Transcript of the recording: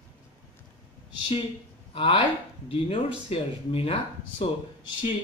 She, I denotes here Mina, so she.